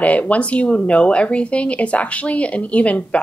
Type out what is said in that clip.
Once you know everything, it's actually an even better